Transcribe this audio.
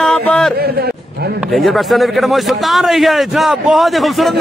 यहाँ पर danger batsman ने विकेट मोहित सुल्तान रही है जनाब, बहुत ही खूबसूरत।